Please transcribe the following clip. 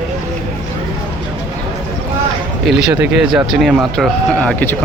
ইলিশা থেকে যাত্রী নিয়ে মাত্র কিছুক্ষণ।